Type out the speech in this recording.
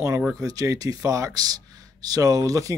Want to work with JTFoxx. So looking